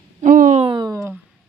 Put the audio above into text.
Oo.